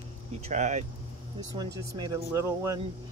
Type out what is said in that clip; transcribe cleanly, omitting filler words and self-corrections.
He tried. This one just made a little one.